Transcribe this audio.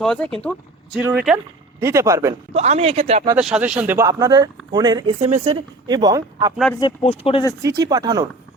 সহজে কিন্তু zero return দিতে পারবেন। তো আমি এক্ষেত্রে আপনাদের সাজেশন দেবো, আপনাদের ফোনের SMS এর এবং আপনার যে পোস্ট করে যে চিঠি পাঠানোর